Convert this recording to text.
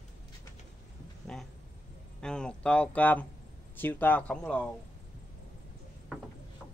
Nè, ăn một tô cơm siêu to khổng lồ.